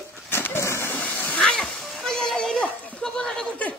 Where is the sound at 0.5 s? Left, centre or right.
Left.